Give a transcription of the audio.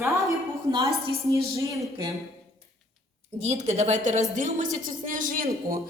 Пухнасті сніжинки. Дітки, давайте роздивимося цю сніжинку.